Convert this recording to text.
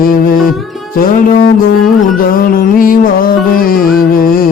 રે, ચડ્યો ગૌધણની વારે રે.